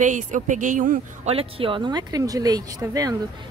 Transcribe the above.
Vez eu peguei um, olha aqui, ó, não é creme de leite, tá vendo?